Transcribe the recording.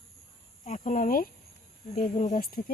এখন আমি বেগুন গাছ থেকে।